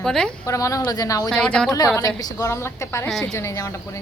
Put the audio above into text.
পরে মনে হলো যে না, ওই জামাটা পরলে অনেক বেশি গরম লাগতে পারে, সেজন্য এই জামাটা পরে।